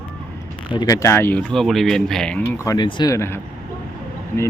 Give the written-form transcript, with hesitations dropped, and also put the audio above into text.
ก็จะกระจายอยู่ทั่วบริเวณแผงคอนเดนเซอร์นะครับ นี่